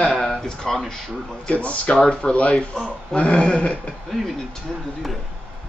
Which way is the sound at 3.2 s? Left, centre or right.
Left.